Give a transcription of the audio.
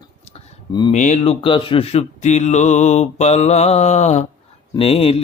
మేలుక సుషుప్తి లోపల.